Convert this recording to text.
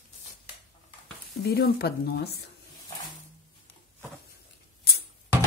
Берем поднос.